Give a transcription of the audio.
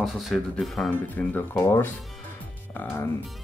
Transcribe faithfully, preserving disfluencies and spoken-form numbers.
Also see the difference between the colors, and.